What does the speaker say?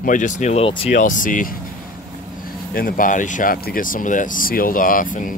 Might just need a little TLC in the body shop to get some of that sealed off and